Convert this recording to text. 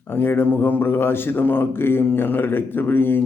അങ്ങയുടെ മുഖം പ്രകാശിതമാക്കുകയും ഞങ്ങൾ രക്ഷപ്പെടുകയും.